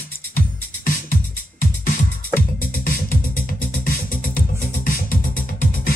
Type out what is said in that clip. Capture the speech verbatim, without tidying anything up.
(no speech)